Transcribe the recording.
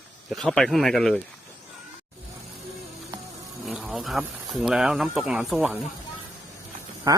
เดี๋ยวเข้าไปข้างในกันเลย เอาครับ ถึงแล้วน้ำตกหนานสวรรค์ ฮะ